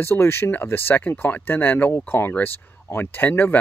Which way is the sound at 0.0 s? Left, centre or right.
Left.